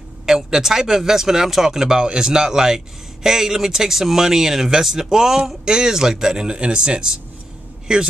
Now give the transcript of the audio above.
And the type of investment I'm talking about is not like, hey, let me take some money and invest it. Well, it is like that in a sense. Here's